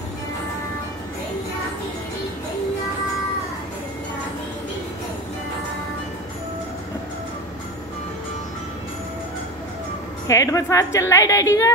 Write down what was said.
Head massage चल रहा है डैडी का।